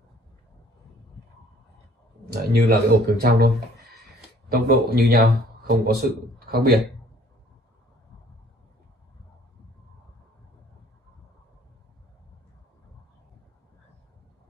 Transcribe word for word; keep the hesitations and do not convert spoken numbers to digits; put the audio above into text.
Đấy, như là cái ổ cứng trong thôi, tốc độ như nhau, không có sự khác biệt.